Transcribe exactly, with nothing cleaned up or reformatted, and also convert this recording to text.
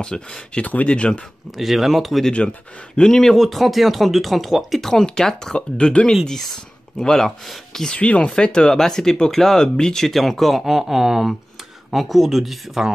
J'ai trouvé des jumps. J'ai vraiment trouvé des jumps. Le numéro trente et un, trente-deux, trente-trois et trente-quatre de deux mille dix. Voilà. Qui suivent en fait, bah, à cette époque-là, Bleach était encore en, en, en cours de diff-, enfin,